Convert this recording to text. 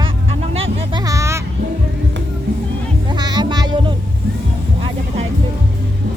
อ่ะน้องแน็กเดี๋ยวไปหา อามาอยู่นู่น อาจะไปถ่ายคลิป